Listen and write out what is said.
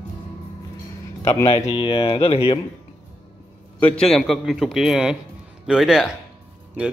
Cặp này thì rất là hiếm. Bữa trước em có chụp cái lưới đây ạ. Lưới.